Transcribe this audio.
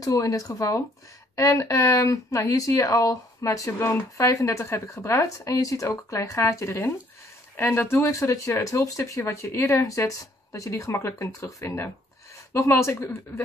Tool in dit geval. En nou, hier zie je al, maat sjabloon 35 heb ik gebruikt. En je ziet ook een klein gaatje erin. En dat doe ik zodat je het hulpstipje wat je eerder zet, dat je die gemakkelijk kunt terugvinden. Nogmaals, ik